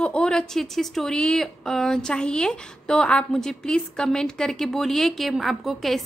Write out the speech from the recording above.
और अच्छी अच्छी स्टोरी चाहिए तो आप मुझे प्लीज़ कमेंट करके बोलिए कि आपको कैसे।